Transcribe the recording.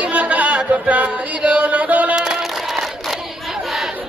Maka tota ido na dola.